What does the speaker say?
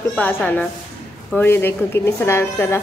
के पास आना। और ये देखो कितनी शरारत कर रहा।